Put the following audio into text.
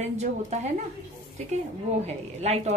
जो होता है ना, ठीक है, वो है ये लाइट।